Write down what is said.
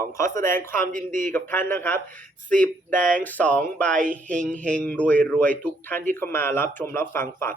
ขอแสดงความยินดีกับท่านนะครับ 10 แดง 2 ใบเฮงเฮงรวยรวยทุกท่านที่เข้ามารับชมรับฟังฝาก